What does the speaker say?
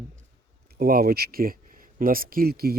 Лавочки, наскільки